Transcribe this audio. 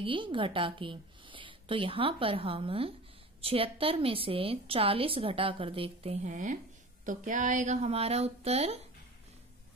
घटा की। तो यहाँ पर हम 76 में से 40 घटा कर देखते हैं तो क्या आएगा हमारा उत्तर?